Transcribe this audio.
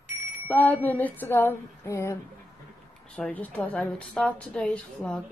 5 minutes ago. So I just thought I would start today's vlog.